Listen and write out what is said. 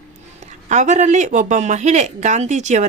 ಅವರಲ್ಲಿ ಒಬ್ಬ ಮಹಿಳೆ ಗಾಂಧೀಜಿಯವರ.